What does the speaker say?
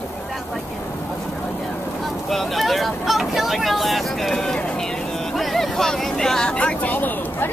Is that like in Australia? Well, no, they're like Alaska, Canada. What are they called in the They follow.